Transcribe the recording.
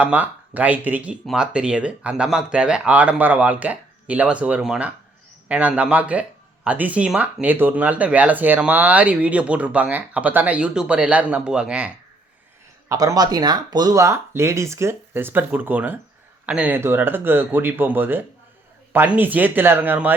அம்மா காயத்ரிக்கு மாற்ற தெரியாது. அந்த அம்மாவுக்கு தேவை ஆடம்பர வாழ்க்கை, இலவச வருமானம். ஏன்னா அந்த அம்மாவுக்கு அதிசயமாக நேற்று ஒரு நாள் தான் வேலை செய்கிற மாதிரி வீடியோ போட்டிருப்பாங்க. அப்போ தானே யூடியூப்பர் எல்லோரும் நம்புவாங்க. அப்புறம் பார்த்தீங்கன்னா பொதுவாக லேடிஸ்க்கு ரெஸ்பெக்ட் கொடுக்கணும். ஆனால் நேற்று ஒரு இடத்துக்கு கூட்டிகிட்டு போகும்போது பண்ணி சேத்துல இறங்குற மாதிரி.